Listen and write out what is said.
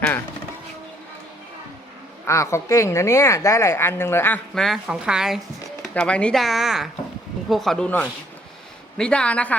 เขาเก่งนะเนี่ย ได้หลายอันหนึ่งเลย อ่ะ มาของใครต่อไปนิดา คุณครูขอดูหน่อย นิดานะคะ